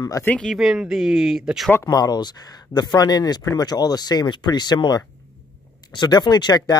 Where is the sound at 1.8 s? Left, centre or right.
Left.